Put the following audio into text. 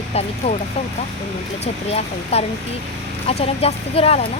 आणि थोडासा होता, पण म्हटलं छत्री असावी, कारण की अचानक जास्त जर आला ना.